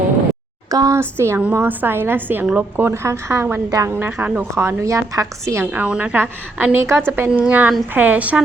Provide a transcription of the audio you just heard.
ก็เสียงมอไซค์และเสียงรบกวนข้างๆมันดังนะคะ หนูขออนุญาตพักเสียงเอานะคะ อันนี้ก็จะเป็นงานแฟชั่น